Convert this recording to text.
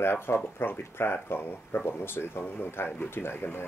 แล้วข้อบกพร่องผิดพลาดของระบบหนังสือของเมืองไทยอยู่ที่ไหนกันแน่